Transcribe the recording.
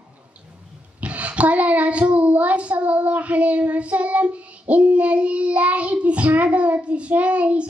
قال رسول الله صلى الله عليه وسلم: إن لله 99.